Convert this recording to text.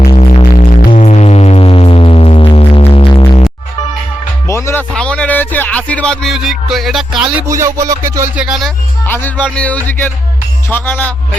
বন্ধুরা সামনে রয়েছে আশীর্বাদ মিউজিক। তো এটা কালী পূজা উপলক্ষে চলছে এখানে আশীর্বাদ মিউজিকের ছখানা।